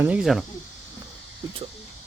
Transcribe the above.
얘기잖아. 그쵸?